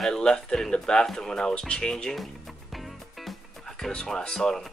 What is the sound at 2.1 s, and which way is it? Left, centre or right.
Music, centre.